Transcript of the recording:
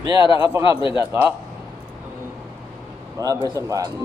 May ara ka pang-abre dato? Pang-abre sa pan.